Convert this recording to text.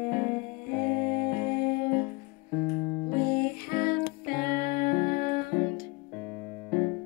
We have found.